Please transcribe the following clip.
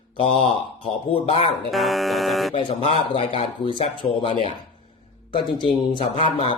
ก็ขอพูดบ้างนะครับหลังจากที่ไปสัมภาษณ์รายการคุยแซบโชว์มาเนี่ย ก็จริงๆสัมภาษณ์มา